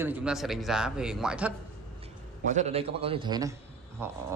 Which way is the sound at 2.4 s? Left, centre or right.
Right.